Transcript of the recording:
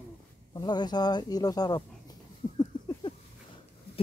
Panlagay sa ilaw sa harap.